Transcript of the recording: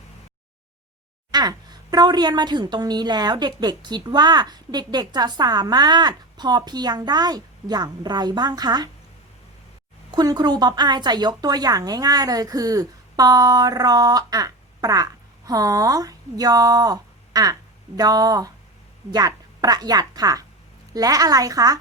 อ่ะเราเรียนมาถึงตรงนี้แล้วเด็กๆคิดว่าเด็กๆจะสามารถพอเพียงได้อย่างไรบ้างคะ คุณครูป๊อปอายจะยกตัวอย่างง่ายๆเลยคือ ปรอะประหอยออะดอ หยัดประหยัดค่ะ และอะไรคะ?